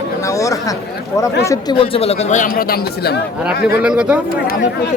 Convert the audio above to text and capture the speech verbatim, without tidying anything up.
না, ওরা ওরা পঁয়ষট্টি বলছে বলে, ভাই আমরা দাম দিছিলাম। আর আপনি বললেন কত? আমি।